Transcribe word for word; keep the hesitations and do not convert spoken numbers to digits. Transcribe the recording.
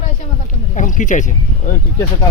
এখন কি চাইছেন? ওই কেসের।